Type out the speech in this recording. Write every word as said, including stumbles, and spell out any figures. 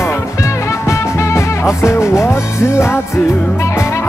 I said, what do I do?